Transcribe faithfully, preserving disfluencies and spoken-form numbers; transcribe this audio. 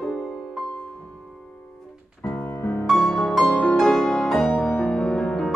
(no speech)